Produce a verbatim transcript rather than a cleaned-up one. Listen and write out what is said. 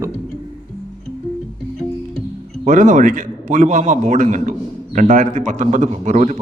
വരുന്ന വഴിക്ക് പുൽവാമ ബോർഡും കണ്ടു. രണ്ടായിരത്തി പത്തൊൻപത് ഫെബ്രുവരി.